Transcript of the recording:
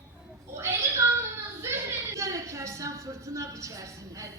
O eli kanlının zührenin Rüzgar ekersen fırtına biçersin.